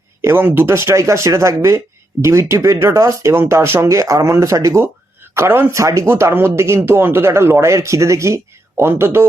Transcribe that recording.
এবং দুটো স্ট্রাইকার সেটা থাকবে দিমিত্রি পেত্রাতোস এবং তার সঙ্গে আরমান্ডো সাডিকু। কারণ সাডিকু তার মধ্যে কিন্তু অন্তত একটা লড়াইয়ের খিদে দেখি, অন্তত।